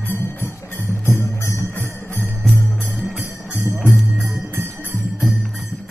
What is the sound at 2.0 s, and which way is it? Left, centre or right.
Jingle bell, right.